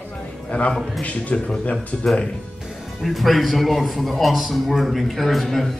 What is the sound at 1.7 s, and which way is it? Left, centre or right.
Speech, centre.